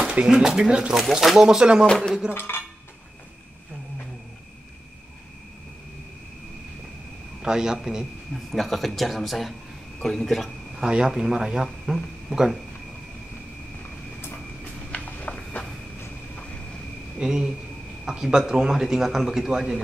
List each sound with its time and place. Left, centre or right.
0.1 s speech: centre
0.9 s speech: centre
1.9 s speech: centre
2.3 s dishes: left
7.4 s speech: centre
8.5 s speech: centre
10.8 s speech: centre
11.1 s speech: centre
14.6 s a sound: left
17.2 s speech: centre